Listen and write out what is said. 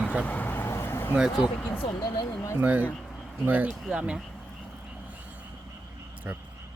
ครับ หน่วยสุก ไปกินสมได้เลยเห็นไหม หน่วย พริกเกลือไหม ครับ